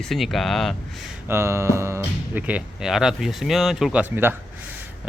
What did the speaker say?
있으니까 이렇게 알아두셨으면 좋을 것 같습니다.